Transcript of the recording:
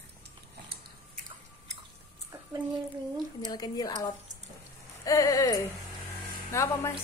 Kenyil-kenyil alot. Kenapa, Mas?